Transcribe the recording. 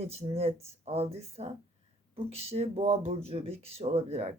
İçin niyet aldıysa bu kişi boğa burcu bir kişi olabilir.